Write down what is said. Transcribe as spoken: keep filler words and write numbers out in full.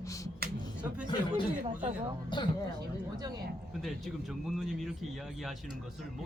서편제 오정해 오정해 나오는. 예, 오정해. 근데 지금 정문누님 이렇게 이야기하시는 것을.